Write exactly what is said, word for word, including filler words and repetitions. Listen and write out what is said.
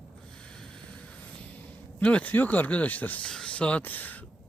Evet, yok arkadaşlar. Saat.